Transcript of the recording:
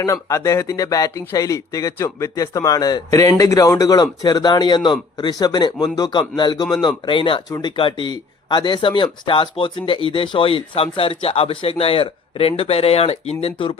കാരണം അദ്ദേഹത്തിന്റെ ബാറ്റിംഗ് ശൈലി തികച്ചും വ്യത്യസ്തമാണ്. രണ്ട് ഗ്രൗണ്ടുകളും ചെറുതാണ് എന്നും ഋഷഭിന് മുൻതൂക്കം നൽകുമെന്നും റെയ്ന ചൂണ്ടിക്കാട്ടി. അതേസമയം സ്റ്റാർ സ്പോർട്സിന്റെ ഇതേ ഷോയിൽ സംസാരിച്ച അഭിഷേക് നായർ രണ്ടുപേരെയാണ് ഇന്ത്യൻ തുറുപ്പ്.